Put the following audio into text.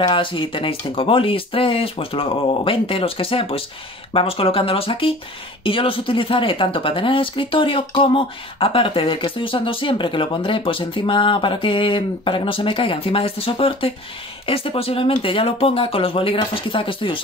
Si tenéis 5 bolis, 3, pues, o 20, los que sean, pues vamos colocándolos aquí. Y yo los utilizaré tanto para tener el escritorio como, aparte del que estoy usando siempre, que lo pondré pues encima para que no se me caiga encima de este soporte, este posiblemente ya lo ponga con los bolígrafos quizá que estoy usando.